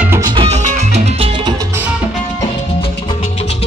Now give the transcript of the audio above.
(no speech)